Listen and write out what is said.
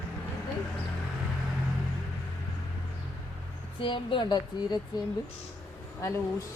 ഇത് ചേമ്പ് കണ്ടോ, ചീരച്ചേമ്പ് നല്ല.